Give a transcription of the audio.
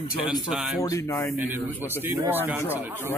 Drugs for 49 years with the war on drugs, right?